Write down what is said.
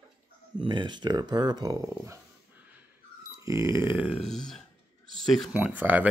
Mr. Purple is 6.58.